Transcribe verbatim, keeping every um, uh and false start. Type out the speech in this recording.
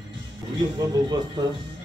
Быйылга булбатта.